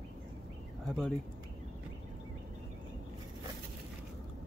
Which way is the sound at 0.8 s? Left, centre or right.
Centre.